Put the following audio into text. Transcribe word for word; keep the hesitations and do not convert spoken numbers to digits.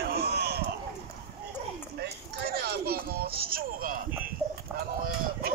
え一回ね、やっぱあの市長が、あの。